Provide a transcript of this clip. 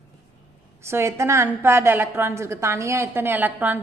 So எத்தனை அன்பேர்ட் electrons இருக்குது? தனியாக எத்தனை எலக்ட்ரான்ஸ்?